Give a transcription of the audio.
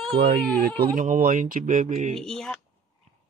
Quiet. Huwag niyong awayin si Bebe. Iiyak.